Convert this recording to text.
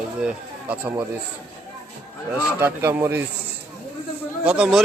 এই যে কাঁচামরিচ, টাটকা মরিচ। কত মরিচ?